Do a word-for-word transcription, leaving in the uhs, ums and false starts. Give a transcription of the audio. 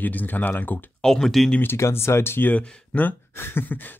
Hier diesen Kanal anguckt. Auch mit denen, die mich die ganze Zeit hier, ne,